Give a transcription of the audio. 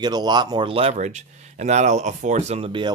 Get a lot more leverage, and that affords them to be able